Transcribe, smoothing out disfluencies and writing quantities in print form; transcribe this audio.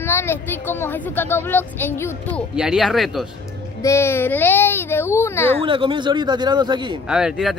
Estoy como Jesús Cacao Vlogs en YouTube. ¿Y harías retos? De ley, de una. De una comienza ahorita tirándose aquí. A ver, tírate.